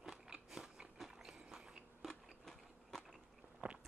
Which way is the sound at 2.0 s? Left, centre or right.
Centre.